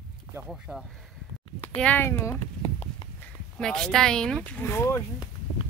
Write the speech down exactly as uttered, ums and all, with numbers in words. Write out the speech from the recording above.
Tem que arrochar. E aí, amor? Como é que está indo? Por hoje.